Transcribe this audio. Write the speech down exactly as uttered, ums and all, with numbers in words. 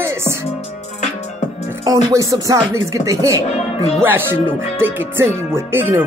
This. The only way sometimes niggas get the hint. Be rational. They continue with ignorance.